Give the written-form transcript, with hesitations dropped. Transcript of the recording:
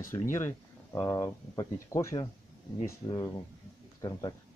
Сувениры, попить кофе. Есть, скажем так,